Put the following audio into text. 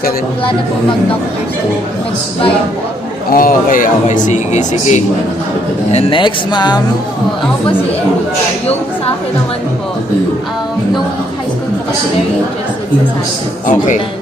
Plano po mag-doctor, so nag-bio po ako. Okay. Sige. And next, ma'am. Ako po si Erica. Yung sa akin naman po, nung high school po kasi very interested sa science. And then,